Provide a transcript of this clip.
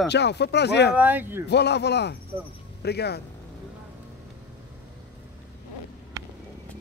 Tchau, foi prazer. Bora lá, hein, Vou lá, vou lá. Obrigado.